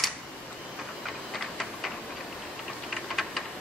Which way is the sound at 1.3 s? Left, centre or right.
Centre.